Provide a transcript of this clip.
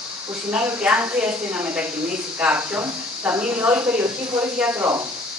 Που σημαίνει ότι αν χρειαστεί να μετακινήσει κάποιον, θα μείνει όλη η περιοχή χωρίς γιατρό.